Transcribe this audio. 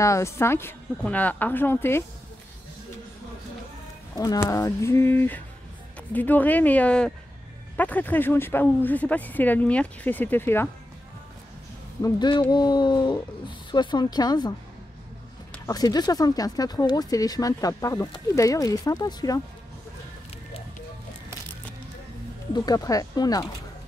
A 5, donc on a argenté, on a du doré, mais pas très très jaune. Je sais pas si c'est la lumière qui fait cet effet là. Donc 2,75 €. Alors c'est 2,75 €, 4 € c'est les chemins de table, pardon. Et d'ailleurs il est sympa celui-là. Donc après on a